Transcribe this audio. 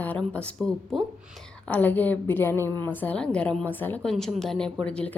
కారం, పసుపు, ఉప్పు, అలాగే బిర్యానీ మసాలా, గరం మసాలా, కొంచెం ధనియా పొడి, జీలకర్ర.